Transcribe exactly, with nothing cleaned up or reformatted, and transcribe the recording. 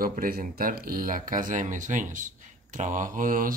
A presentar La Casa de Mis Sueños, trabajo dos.